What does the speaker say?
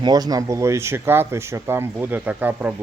Можна було і чекати, що там буде така проблема.